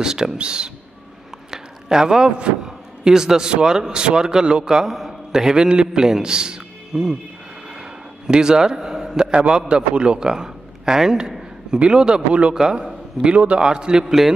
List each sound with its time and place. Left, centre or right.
0.0 s a man's voice: centre
1.5 s a man's voice: centre
4.8 s a man's voice: centre
8.3 s a man's voice: centre
9.3 s a man's voice: right; by 14.3 s centre